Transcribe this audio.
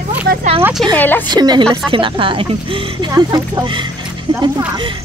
Bansa nga, tsinelas. Chinelas kinakain. Sinasawsaw. Lama.